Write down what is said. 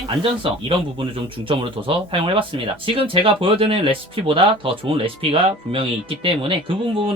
안전성 이런 부분을 좀 중점으로 둬서 사용을 해봤습니다. 지금 제가 보여드리는 레시피보다 더 좋은 레시피가 분명히 있기 때문에 그 부분은